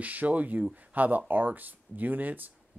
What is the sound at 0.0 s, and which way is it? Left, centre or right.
Speech, right.